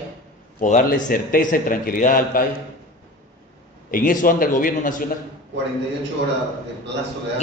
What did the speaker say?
Por darle certeza y tranquilidad al país. En eso anda el gobierno nacional. 48 horas de plazo.